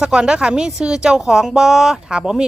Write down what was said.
สก่อนเด้อค่ะมีชื่อเจ้าของบ่ถ้าบ่มี